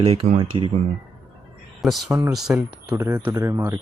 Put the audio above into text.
ലേക്ക് മാറ്റിയിരിക്കുന്നു. Plus one result തുടരെ തുടരെ മാറി.